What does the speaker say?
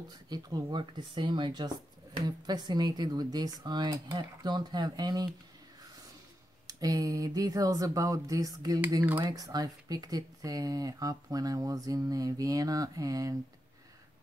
It will work the same. I just am fascinated with this. I don't have any details about this gilding wax. I've picked it up when I was in Vienna, and